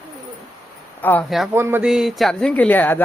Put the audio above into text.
ह्या फोनमध्ये चार्जिंग केली आहे आज.